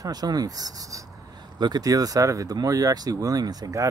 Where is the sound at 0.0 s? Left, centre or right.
Right.